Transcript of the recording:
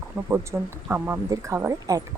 এখনও পর্যন্ত মাম্মামদের খাবারে অ্যাড।